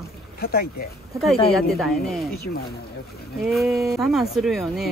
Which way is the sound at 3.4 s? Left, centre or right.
Centre.